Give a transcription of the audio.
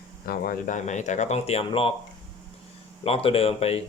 ว่าจะได้ไหมแต่ก็ต้องเตรียมลอกตัวเดิมไป